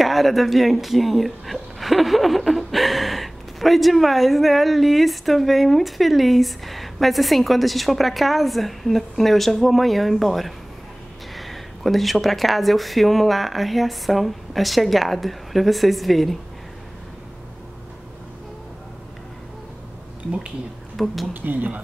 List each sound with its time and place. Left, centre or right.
0.0 s a woman's voice: centre
20.9 s speech: centre
21.3 s speech: right